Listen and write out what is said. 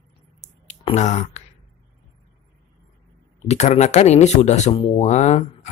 Nah, dikarenakan ini sudah semua